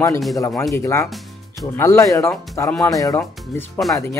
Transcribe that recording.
நீங்கள் இதில் வாங்கிக்கலாம். ஸோ நல்ல இடம், தரமான இடம், மிஸ் பண்ணாதீங்க.